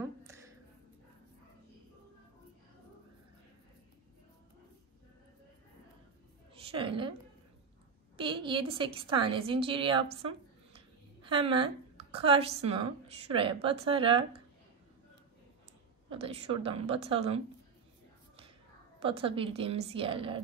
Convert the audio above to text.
Şöyle bir 7-8 tane zincir yaptım. Hemen karşısına şuraya batarak ya da şuradan batalım. Batabildiğimiz yerlerde.